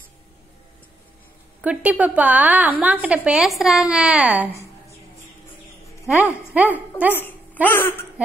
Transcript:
குட்டி பாப்பா அம்மா கிட்ட பேசுறாங்க.